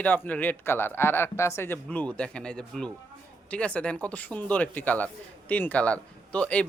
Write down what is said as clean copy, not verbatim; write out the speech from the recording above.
এটা আপনার red colour, আর একটা আছে এই যে ব্লু, দেখেন এই যে ব্লু, ঠিক আছে? দেখেন কত সুন্দর একটি কালার, তিন কালার। তো এই।